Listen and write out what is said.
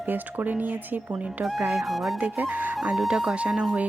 Paste করে নিয়েছি। পনিরটা প্রায় হওয়ার দিকে, আলুটা কষানো হয়ে।